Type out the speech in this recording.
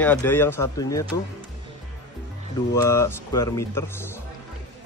Ini ada yang satunya tuh 2 square meters.